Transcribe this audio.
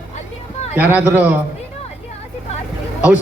ಯಾರಾದರೂ.